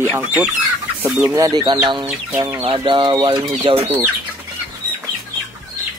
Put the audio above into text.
Diangkut sebelumnya di kandang yang ada waring hijau itu.